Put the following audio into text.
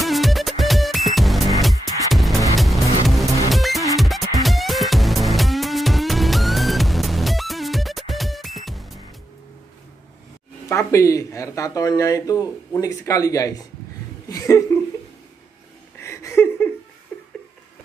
Tapi hair tatonya itu unik sekali guys.